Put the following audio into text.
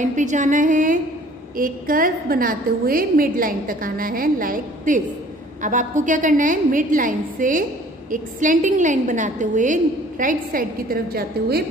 Line पे जाना है, एक कर्व बनाते हुए मिड लाइन तक आना है, लाइक this. अब आपको क्या करना है, मिड लाइन से एक स्लेंटिंग लाइन बनाते हुए राइट साइड की तरफ जाते हुए।